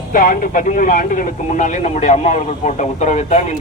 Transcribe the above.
10 ஆண்டு 13 ஆண்டுகளுக்கு முன்னாலே நம்முடைய அம்மா அவர்கள் போட்ட உத்தரவைத்தான்.